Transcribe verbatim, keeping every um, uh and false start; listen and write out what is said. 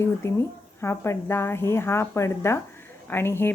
होती मी. हा पडदा आहे, हा पडदा आणि हे.